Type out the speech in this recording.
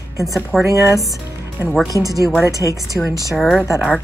in supporting us and working to do what it takes to ensure that our